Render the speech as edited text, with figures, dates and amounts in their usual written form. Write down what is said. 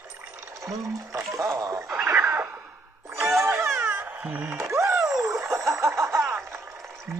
Bam.